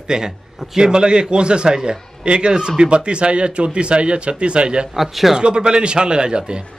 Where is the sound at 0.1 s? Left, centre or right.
Right.